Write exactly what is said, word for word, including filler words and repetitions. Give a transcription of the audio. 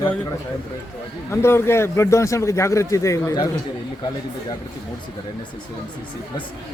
ಸ್ವಯಂ ಪ್ರೇರಿತವಾಗಿ. ಅಂದ್ರೆ ಅವ್ರಿಗೆ ಬ್ಲಡ್ ಡೊನೇಷನ್ ಬಗ್ಗೆ ಜಾಗೃತಿ ಇದೆ ಇಲ್ಲಿ. ಜಾಗೃತಿ ಇದೆ. ಇಲ್ಲಿ ಕಾಲೇಜಿಂದ ಜಾಗೃತಿ ಮೂಡಿಸಿದ್ದಾರೆ. N S S, N C C plus.